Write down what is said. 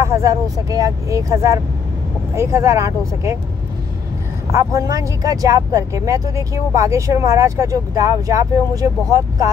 1000 हो सके या 1008 हो सके, आप हनुमान जी का जाप करके, मैं तो देखिए वो बागेश्वर महाराज का जो जाप है वो मुझे बहुत